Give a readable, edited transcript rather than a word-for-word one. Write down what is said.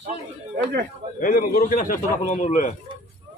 এই যে গরু কেনা শেষ তখন মামুর লয়ে।